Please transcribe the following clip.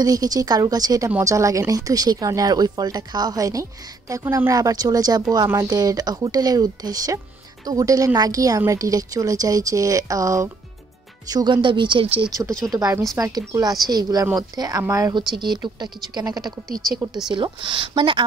দেখেছি কারোর কাছে এটা মজা লাগে নাই, তো সেই কারণে আর ওই ফলটা খাওয়া হয়নি। তো এখন আমরা আবার চলে যাব আমাদের হোটেলের উদ্দেশ্যে। তো হোটেলে না গিয়ে আমরা ডিরেক্ট চলে যাই যে সুগন্ধা বিচের যে ছোট ছোট বার্মিস মার্কেটগুলো আছে এগুলোর মধ্যে। আমার হচ্ছে গিয়ে টুকটাক কিছু কেনাকাটা করতে ইচ্ছে করতেছিল, মানে।